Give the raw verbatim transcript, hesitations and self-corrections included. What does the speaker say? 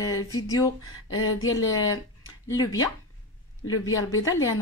فيديو ديال اللوبيا، اللوبيا البيضاء اللي أنا.